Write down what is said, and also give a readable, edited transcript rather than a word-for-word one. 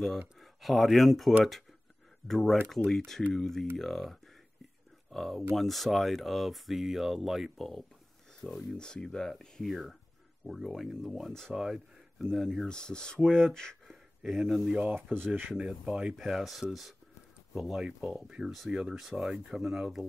The hot input directly to the one side of the light bulb. So you can see that here. We're going in the one side. And then here's the switch, and in the off position it bypasses the light bulb. Here's the other side coming out of the